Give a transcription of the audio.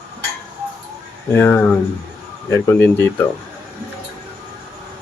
Ayan. Aircon din dito.